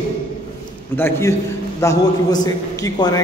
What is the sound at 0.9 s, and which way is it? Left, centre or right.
A man's voice, centre.